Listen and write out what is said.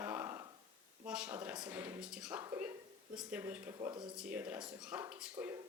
Ваша адреса буде в місті Харкові, листи будуть приходити за цією адресою харківською.